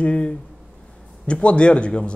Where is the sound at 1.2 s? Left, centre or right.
Left.